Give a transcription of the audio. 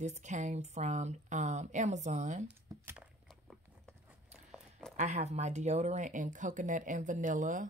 This came from Amazon. I have my deodorant in coconut and vanilla.